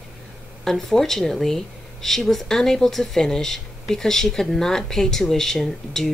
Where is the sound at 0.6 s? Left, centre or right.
Centre.